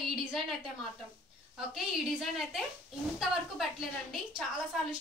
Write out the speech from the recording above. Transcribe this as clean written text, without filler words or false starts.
ఈ డిజైన్ అయితే మాత్రం ఓకే, ఈ డిజైన్ అయితే ఇంతవరకు పెట్టలేదండి, చాలా సార్లు.